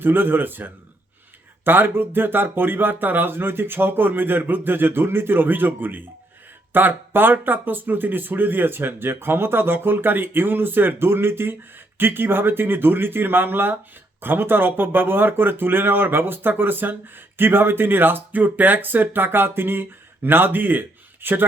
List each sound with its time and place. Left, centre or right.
0.0 s speech: right